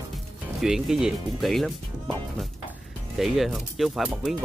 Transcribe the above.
Chuyển cái gì cũng kỹ lắm, bọc nè, kỹ ghê không, chứ không phải bọc miếng.